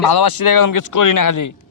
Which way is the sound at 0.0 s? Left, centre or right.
Left.